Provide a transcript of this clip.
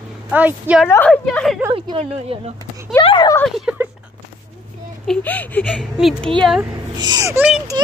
Ay, yo no, yo no, yo no, yo no. Yo no, yo no. Mi tía. Mi tía.